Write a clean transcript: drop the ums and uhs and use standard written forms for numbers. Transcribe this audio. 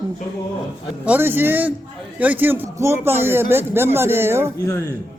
어르신, 여기 지금 붕어빵 이게 몇 마리예요? 이사님.